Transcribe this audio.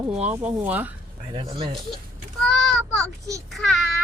หัวปอหัว ไปแล้วนะแม่ พ่อบอกสีขาว